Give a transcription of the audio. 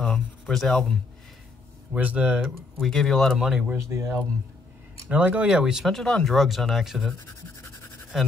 Where's the album? We gave you a lot of money. Where's the album? And they're like, oh yeah, we spent it on drugs on accident. And